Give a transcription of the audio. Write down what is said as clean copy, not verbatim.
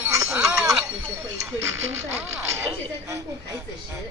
发生理由就是会刻意装扮，而且在看顾孩子时。